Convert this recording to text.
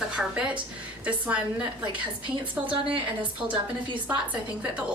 The carpet, this one like has paint spilled on it and is pulled up in a few spots. I think that the